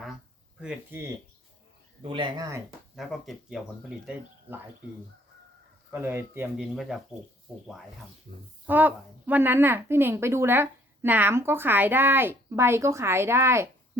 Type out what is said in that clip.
พืชที่ ดูแลง่าย แล้วก็เก็บเกี่ยวผลผลิตได้หลายปี ก็เลยเตรียมดินว่าจะปลูกหวายครับ เพราะ ปลูกหวาย วันนั้นน่ะ พี่เหน่งไปดูแล้วหนามก็ขายได้ ใบก็ขายได้